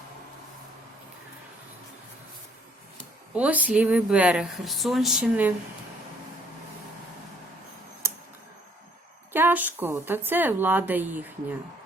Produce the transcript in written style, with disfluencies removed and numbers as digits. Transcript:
Ось лівий берег Херсонщини. Тяжко, та це влада їхня.